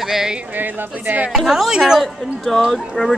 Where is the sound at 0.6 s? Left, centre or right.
Right.